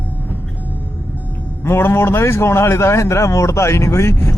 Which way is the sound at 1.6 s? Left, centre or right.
Left.